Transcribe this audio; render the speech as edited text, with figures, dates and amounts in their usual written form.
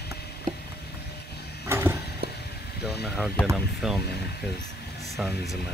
Don't know how good I'm filming because the sun's in my